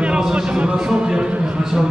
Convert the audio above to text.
Бросок, я сначала.